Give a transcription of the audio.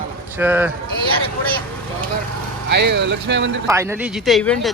आहे लक्ष्मी मंदिर. फायनली जिथे इव्हेंट आहे.